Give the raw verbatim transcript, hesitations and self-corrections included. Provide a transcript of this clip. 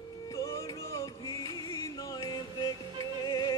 তোর অভিনয় দেখে।